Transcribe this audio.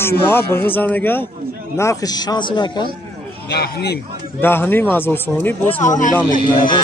Шумо бағиза мега, нархи шанс мекан? 10,5 ҳазор сомонӣ, боз муомила мекунад.